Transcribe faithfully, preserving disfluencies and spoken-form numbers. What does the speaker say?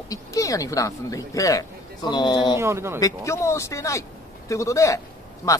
一軒家に普段住んでいて、その別居もしてないということで、まあ。